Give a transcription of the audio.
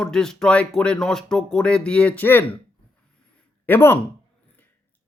Destroy করে নষ্ট করে দিয়েছেন। এবং